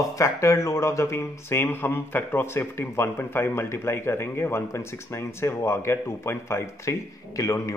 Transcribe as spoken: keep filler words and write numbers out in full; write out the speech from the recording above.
Factor load of the beam, same हम factor of safety one point five multiply करेंगे one point six nine से, वो आ गया two point five three kilo.